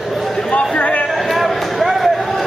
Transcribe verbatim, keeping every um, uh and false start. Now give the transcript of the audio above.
Get him off your head.